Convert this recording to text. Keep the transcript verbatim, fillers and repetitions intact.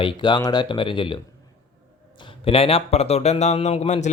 Bike അങ്ങോട്ട് അറ്റം വരെ ചെല്ലും. പിന്നെ അതിനപ്പുറത്തോട്ട് എന്താണെന്ന് നമുക്ക് മനസ്സിലായി.